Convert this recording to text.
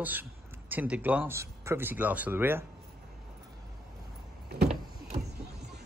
Tinted glass, privacy glass to the rear.